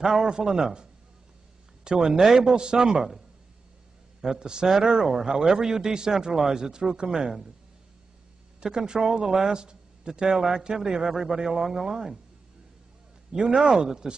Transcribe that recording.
Powerful enough to enable somebody at the center, or however you decentralize it through command, to control the last detailed activity of everybody along the line. You know that the